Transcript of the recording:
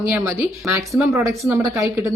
വാങ്ങിയാൽ മതി. Maximum products നമ്മുടെ കൈ കിട്ടുന്ന.